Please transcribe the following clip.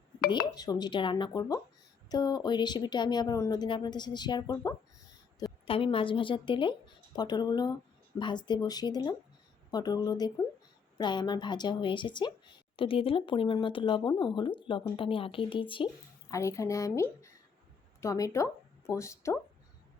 দিয়ে সবজিটা রান্না করব। তো ওই রেসিপিটা আমি আবার অন্যদিন আপনাদের সাথে শেয়ার করব। তো আমি মাছ ভাজার তেলে পটলগুলো ভাজতে বসিয়ে দিলাম। পটলগুলো দেখুন প্রায় আমার ভাজা হয়ে এসেছে। তো দিয়ে দিলাম পরিমাণ মতো লবণ ও হলুদ। লবণটা আমি আগেই দিয়েছি। আর এখানে আমি টমেটো, পোস্ত।